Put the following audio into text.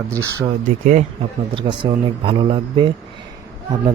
দৃশ্য দেখে আপনাদের কাছে অনেক ভালো লাগবে। আপনাদের।